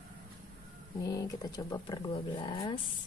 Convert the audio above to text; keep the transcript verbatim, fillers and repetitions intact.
Ini kita coba per dua belas.